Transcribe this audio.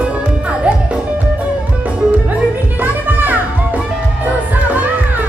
Alé. Le piblik lé la, lé pa la ? Tout sa va ?